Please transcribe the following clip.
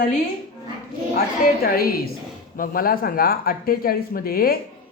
झाली? 48. मग मला सांगा, 48 मध्ये.